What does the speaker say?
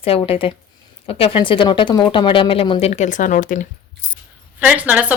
ಆಗ್ಬಿಟ್ಟೈತೆ. Okay friends, ಇದನ್ನು ಹೊಟ್ಟೆ ತುಂಬ ಊಟ ಮಾಡಿ ಆಮೇಲೆ ಮುಂದಿನ ಕೆಲಸ ನೋಡ್ತೀನಿ ಫ್ರೆಂಡ್ಸ್. ನಾಳೆ.